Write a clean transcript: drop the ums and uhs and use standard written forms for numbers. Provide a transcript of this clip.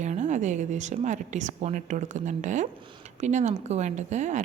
അത് ഏകദേശം 1/2 ടീസ്പൂൺ ഇട്ട് കൊടുക്കുന്നുണ്ട്. പിന്നെ നമുക്ക് വേണ്ടത്